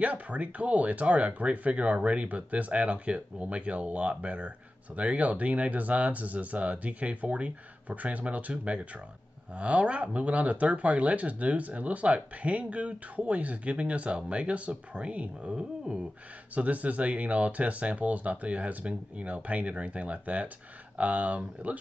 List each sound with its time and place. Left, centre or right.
0.0 s speech: right
15.5 s a sound: centre
16.5 s speech: right